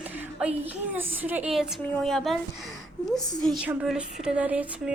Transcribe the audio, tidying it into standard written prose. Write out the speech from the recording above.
Ay yine süre yetmiyor ya. Ben niye sizdeyken böyle süreler yetmiyor?